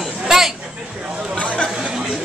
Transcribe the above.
Bang!